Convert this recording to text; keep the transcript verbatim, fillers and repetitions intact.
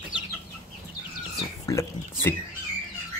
So fluffy, sit.